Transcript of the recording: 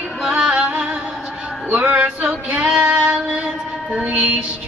Watch were so gallantly.